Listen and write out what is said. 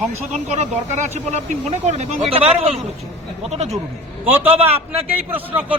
সংশোধন করা দরকার আছে বলে আপনি মনে করেন এবং এটা কতটা কতবার বলবো? জরুরি? কতটা জরুরি? কতবার আপনাকেই প্রশ্ন।